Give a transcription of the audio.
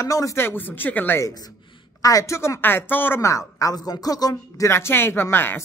I noticed that with some chicken legs. I took them, I thawed them out. I was going to cook them, then I changed my mind.